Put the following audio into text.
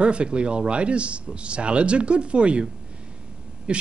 Perfectly all right, as salads are good for you. If